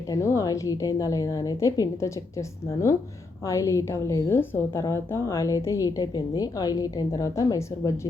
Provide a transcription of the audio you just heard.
Oil heat అయిందా లేదా అని అయితే పిండితో చెక్ చేస్తున్నాను. ఆయిల్ హీట్ అవ్వలేదు. సో తర్వాత ఆయిల్ అయితే హీట్ అయిపోయింది. ఆయిల్ హీట్ అయిన తర్వాత మైసూర్ బజ్జీ.